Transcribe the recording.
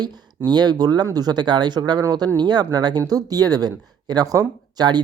নিয়ে ওই বললাম 200 থেকে 250 গ্রামের মতন নিয়ে আপনারা কিন্তু দিয়ে দেবেন এরকম। চারি।